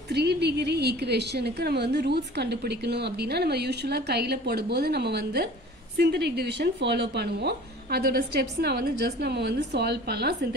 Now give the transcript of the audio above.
3 degree ஈக்குவேஷனுக்கு நம்ம வந்து roots கண்டுபிடிக்கணும் அப்படின்னா நம்ம யூஸ்வலாக கையில் போடும்போது நம்ம வந்து synthetic division follow பண்ணுவோம். அதோட ஸ்டெப்ஸ் நான் வந்து ஜஸ்ட் நம்ம வந்து சால்வ் பண்ணலாம்.